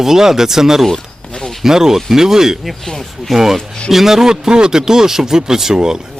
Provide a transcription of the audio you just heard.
Влада — це народ. Народ, не ви. Ни в коем случае. От. І народ проти того, щоб ви працювали.